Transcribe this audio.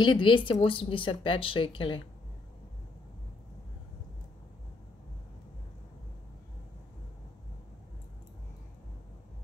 Или 285 шекелей.